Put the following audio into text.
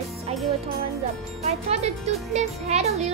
I give a thumbs up. I thought the Toothless had a little